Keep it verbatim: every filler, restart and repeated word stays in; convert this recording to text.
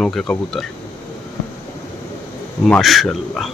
के कबूतर माशाल्लाह।